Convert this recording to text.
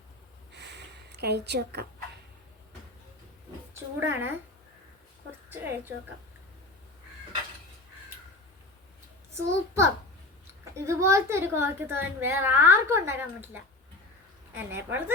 കഴിച്ചു നോക്കാം. ചൂടാണ്, കുറച്ച് കഴിച്ചു നോക്കാം. സൂപ്പർ. ഇതുപോലത്തെ ഒരു കോവയ്ക്കത്തോരൻ വേറെ ആർക്കും ഉണ്ടാക്കാൻ പറ്റില്ല. എന്നെ പോലത്തെ.